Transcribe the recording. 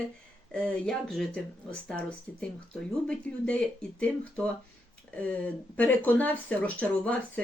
Як жити у старості тим, хто любить людей, і тим, хто переконався, розчарувався.